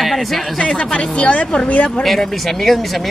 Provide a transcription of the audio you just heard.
Se desapareció de por vida. Pero mis amigas.